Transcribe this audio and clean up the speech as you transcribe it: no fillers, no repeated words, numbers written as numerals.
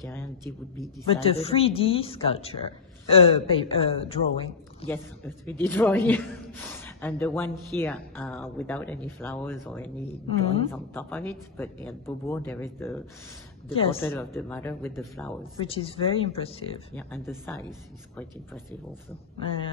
Guarantee would be decided. But a 3D sculpture, drawing. Yes, a 3D drawing. And the one here, without any flowers or any drawings on top of it. But at Beaubourg there is the portrait of the mother with the flowers. Which is very impressive. Yeah, and the size is quite impressive also.